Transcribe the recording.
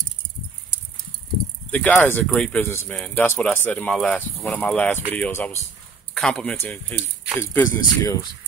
The guy is a great businessman. That's what I said in one of my last videos. I was complimenting his business skills.